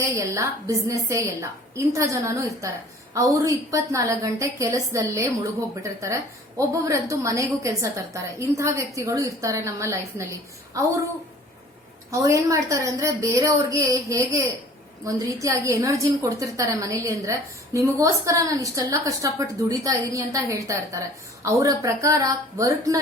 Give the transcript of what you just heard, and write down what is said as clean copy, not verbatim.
ಎಲ್ಲ, ಬಿಸ್ನೆಸ್ಸೇ ಎಲ್ಲ, ಇಂಥ ಜನನೂ ಇರ್ತಾರೆ. ಅವರು 24 ಗಂಟೆ ಕೆಲಸದಲ್ಲೇ ಮುಳುಗ್ ಹೋಗ್ಬಿಟ್ಟಿರ್ತಾರೆ. ಒಬ್ಬೊಬ್ರಂತೂ ಮನೆಗೂ ಕೆಲಸ ತರ್ತಾರೆ. ಇಂಥ ವ್ಯಕ್ತಿಗಳು ಇರ್ತಾರೆ ನಮ್ಮ ಲೈಫ್ನಲ್ಲಿ. ಅವ್ರೇನ್ ಮಾಡ್ತಾರೆ ಅಂದ್ರೆ, ಬೇರೆಯವ್ರಿಗೆ ಹೇಗೆ ಒಂದ್ ರೀತಿಯಾಗಿ ಎನರ್ಜಿನ ಕೊಡ್ತಿರ್ತಾರೆ ಮನೇಲಿ ಅಂದ್ರೆ, ನಿಮಗೋಸ್ಕರ ನಾನು ಇಷ್ಟೆಲ್ಲ ಕಷ್ಟಪಟ್ಟು ದುಡಿತಾ ಇದೀನಿ ಅಂತ ಹೇಳ್ತಾ ಇರ್ತಾರೆ. ಅವರ ಪ್ರಕಾರ ವರ್ಕ್.